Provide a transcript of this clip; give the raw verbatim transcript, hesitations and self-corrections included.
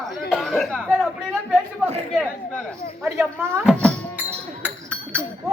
சரி, அப்படின்னா பேசி பாக்குறீங்க. அடி அம்மா.